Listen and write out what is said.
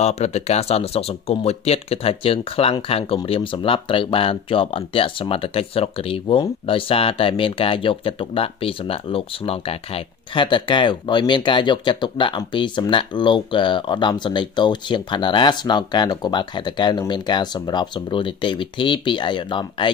ព្រឹត្តិការណ៍សន្តិសុខសង្គមមួយទៀតគឺថាជើងខ្លាំងខាងគំរាមសម្លាប់ត្រូវបានជាប់អន្ទាក់សមត្ថកិច្ចស្រុកគិរីវង្សដោយសារតែមានការយកចិត្តទុកដាក់ពីសំណាក់លោកស្នងការខេត្តតាកែវដោយមានការយកចិត្តទុកដាក់អំពីសំណាក់លោកឧត្តមសេនីយ៍តូឈៀងផាណារ៉ាស្នងការនគរបាលខេត្តតាកែវនឹងមានការសម្របសម្រួលនីតិវិធីពីឯកឧត្តមឯក។